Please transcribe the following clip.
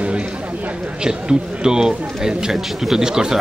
C'è tutto il discorso.